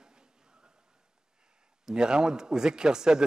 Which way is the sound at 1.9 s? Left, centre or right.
Centre.